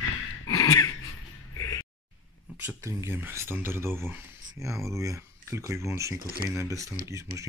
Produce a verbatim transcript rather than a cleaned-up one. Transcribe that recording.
Przed treningiem standardowo ja ładuję tylko i wyłącznie kofeinę, bez tam jakichś.